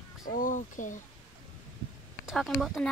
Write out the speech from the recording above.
Okay. Talking about the